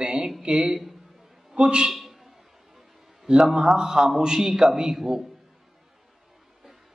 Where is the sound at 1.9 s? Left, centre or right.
Centre.